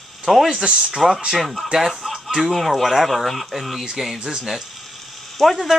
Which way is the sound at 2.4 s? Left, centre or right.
Centre.